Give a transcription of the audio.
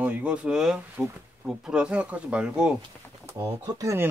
이것은 로프라 생각하지 말고 커튼이나.